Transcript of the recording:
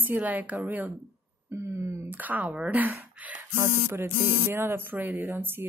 See like a real coward. How to put it? They're not afraid. You don't see.